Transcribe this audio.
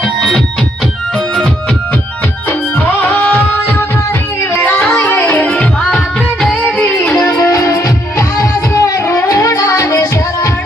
મારી વેળાએ માતને વિનવું, તારા સોરુડાને શરણ.